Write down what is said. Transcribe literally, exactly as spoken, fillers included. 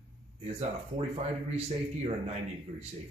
Is that a forty-five degree safety or a ninety degree safety?